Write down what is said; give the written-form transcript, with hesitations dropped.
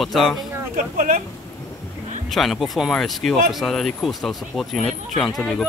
Water trying to perform a rescue officer at the Coastal Support Unit, Trinidad and Tobago.